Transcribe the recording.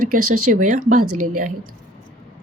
अशा शेवया भाजलेल्या आहेत.